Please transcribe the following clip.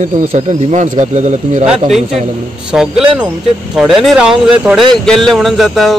Certain demands घातले जाल्यार तुमी रावता म्हणून सांगलें म्हणून. सगळे न्हू, म्हणजे थोड्यांनी रावंक जाय, थोडे गेल्ले म्हणून जाता.